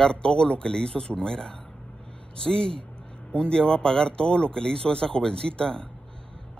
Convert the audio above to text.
Todo lo que le hizo a su nuera. Sí, un día va a pagar todo lo que le hizo a esa jovencita.